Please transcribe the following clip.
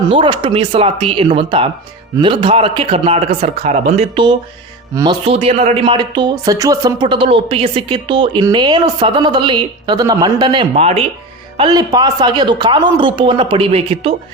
100ರಷ್ಟು ಮೀಸಲಾತಿ ಎನ್ನುವಂಥ ನಿರ್ಧಾರಕ್ಕೆ ಕರ್ನಾಟಕ ಸರ್ಕಾರ ಬಂದಿತ್ತು. ಮಸೂದೆಯನ್ನು ರೆಡಿ ಮಾಡಿತ್ತು, ಸಚಿವ ಸಂಪುಟದಲ್ಲೂ ಒಪ್ಪಿಗೆ ಸಿಕ್ಕಿತ್ತು. ಇನ್ನೇನು ಸದನದಲ್ಲಿ ಅದನ್ನು ಮಂಡನೆ ಮಾಡಿ ಅಲ್ಲಿ ಪಾಸಾಗಿ ಅದು ಕಾನೂನು ರೂಪವನ್ನು ಪಡಿಬೇಕಿತ್ತು.